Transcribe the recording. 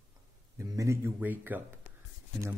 The minute you wake up in the